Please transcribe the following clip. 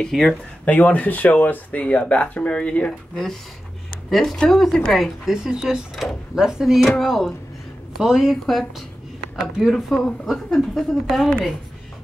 Here. Now you want to show us the bathroom area here? This too is a great. This is just less than a year old, fully equipped, a beautiful, look at the vanity.